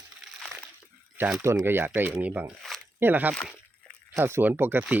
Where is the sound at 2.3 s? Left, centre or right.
Right.